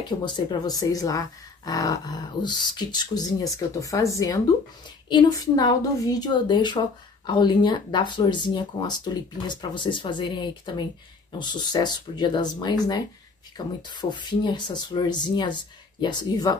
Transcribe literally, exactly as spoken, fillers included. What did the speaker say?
Que eu mostrei pra vocês lá a, a, os kits cozinhas que eu tô fazendo. E no final do vídeo eu deixo a aulinha da florzinha com as tulipinhas pra vocês fazerem aí, que também é um sucesso pro Dia das Mães, né? Fica muito fofinha essas florzinhas e, as, e